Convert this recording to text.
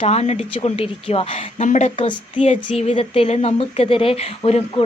ആഞ്ഞടിച്ചു കൊണ്ടിരിക്കുക. നമ്മുടെ ക്രിസ്തീയ ജീവിതത്തിൽ നമുക്കെതിരെ ഒരു.